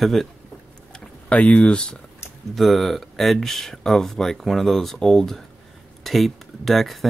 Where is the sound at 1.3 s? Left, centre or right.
Left.